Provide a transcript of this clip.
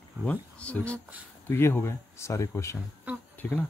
16। तो ये हो गए सारे क्वेश्चन, ठीक है ना।